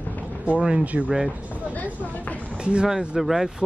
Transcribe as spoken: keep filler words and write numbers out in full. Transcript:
Orangey red. Well, this one. This one is the red.